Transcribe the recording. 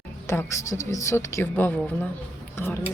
Так, 100% бавовна. Гарний.